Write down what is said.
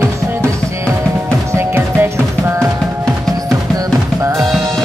湿的鞋，才敢再出发，轻松的步伐。